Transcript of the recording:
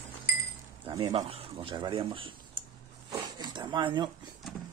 También, vamos, conservaríamos el tamaño.